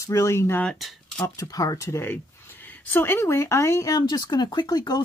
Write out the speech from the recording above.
Really not up to par today. So anyway, I am just going to quickly go